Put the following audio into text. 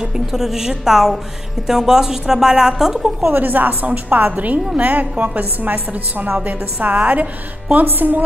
Pintura digital. Então eu gosto de trabalhar tanto com colorização de quadrinho, né, que é uma coisa assim mais tradicional dentro dessa área, quanto simulação.